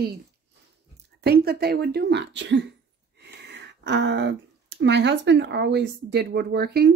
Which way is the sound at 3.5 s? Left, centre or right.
Right.